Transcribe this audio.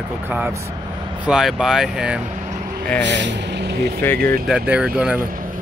Cops fly by him, and he figured that they were gonna